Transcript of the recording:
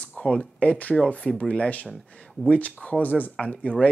Called atrial fibrillation, which causes an